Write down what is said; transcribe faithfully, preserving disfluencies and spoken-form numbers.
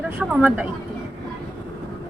সব আমার দায়িত্ব।